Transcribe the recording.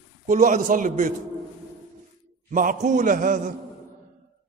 كل واحد يصلي في بيته. معقولة هذا؟